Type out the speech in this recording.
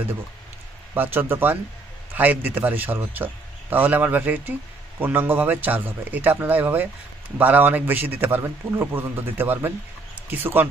দেবো বা 14.5 দিতে পারি সর্বোচ্চ, তাহলে আমার ব্যাটারিটি পূর্ণাঙ্গভাবে চার্জ হবে। এটা আপনারা এভাবে বাড়া অনেক বেশি দিতে পারবেন, 15 পর্যন্ত দিতে পারবেন। কিছু।